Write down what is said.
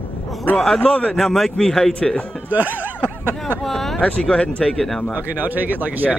Right, I love it. Now make me hate it. Now what? Actually, go ahead and take it now, Mark. Okay, now take it. Like, is she going to